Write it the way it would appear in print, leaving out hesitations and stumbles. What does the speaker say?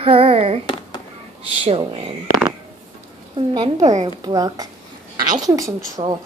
Her, Shilwin. Remember, Brooke, I can control